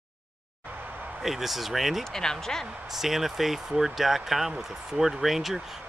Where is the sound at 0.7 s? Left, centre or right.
Right.